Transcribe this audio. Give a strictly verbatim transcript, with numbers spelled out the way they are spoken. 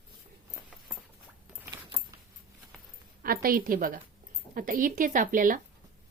आता इथे बघा, आता इथेच आपल्याला.